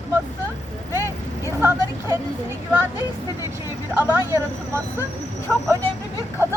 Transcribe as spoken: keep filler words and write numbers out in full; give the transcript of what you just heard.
Ve insanların kendisini güvende hissedeceği bir alan yaratılması çok önemli bir kadın.